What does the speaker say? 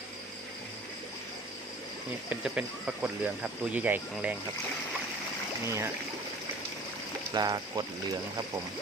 นี่จะเป็นปลากดเหลืองครับ ตัวใหญ่ๆแข็งแรงครับ นี่ฮะ ปลากดเหลืองครับผม